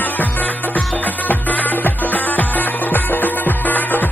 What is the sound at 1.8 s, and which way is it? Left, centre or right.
Music, left.